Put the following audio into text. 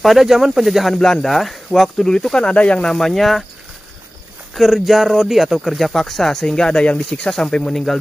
Pada zaman penjajahan Belanda, waktu dulu itu kan ada yang namanya kerja rodi atau kerja paksa, sehingga ada yang disiksa sampai meninggal.